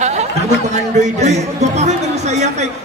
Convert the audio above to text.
Ako pangandoy dai. Uy, gwapahan na mo sa iya kay.